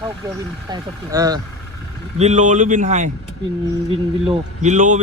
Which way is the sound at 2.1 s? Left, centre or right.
Right.